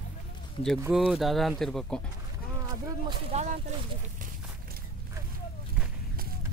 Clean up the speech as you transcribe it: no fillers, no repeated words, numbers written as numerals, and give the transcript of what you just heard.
ಜಗ್ಗು ದಾದಾ ಅಂತ ಇರ್ಬೇಕು. ಅದ್ರದ್ದು ಮಸ್ತ್ ದಾದಾ ಅಂತಲೇ ಇರ್ಬೇಕು.